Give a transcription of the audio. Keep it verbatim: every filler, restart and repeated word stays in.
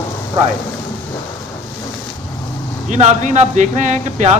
Fry. जी नाज़रीन, आप देख रहे हैं कि प्याज।